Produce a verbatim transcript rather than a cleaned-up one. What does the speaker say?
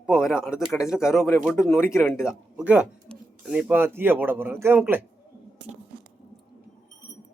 இப்போ வரும். அடுத்து கடைசியில் கருவேப்பிலையை போட்டு நொறிக்கிற வேண்டியதான். ஓகேவா? நீ இப்போ தீயை போட போகிறேன். ஓகே மக்களே.